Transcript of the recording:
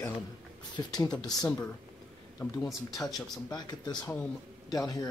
15th of December. I'm doing some touch-ups. I'm back at this home down here.